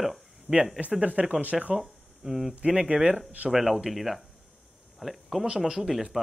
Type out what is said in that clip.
Bien, este tercer consejo tiene que ver sobre la utilidad, ¿vale? ¿Cómo somos útiles para